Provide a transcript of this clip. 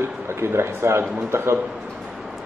أكيد راح يساعد المنتخب.